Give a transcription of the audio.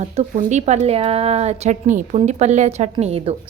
ಮತ್ತು ಪುಂಡಿ ಪಲ್ಯ ಚಟ್ನಿ, ಪುಂಡಿ ಪಲ್ಯ ಚಟ್ನಿ ಇದು.